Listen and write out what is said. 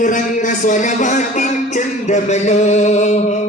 പിറന്ന സ്വലവാത്തിൻ ചന്തമല്ലോ.